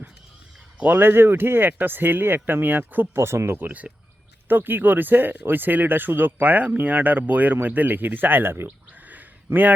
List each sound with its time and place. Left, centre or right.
0.9 s speech: right
3.2 s speech: right
3.6 s speech: right
4.4 s speech: right
8.9 s a sound: right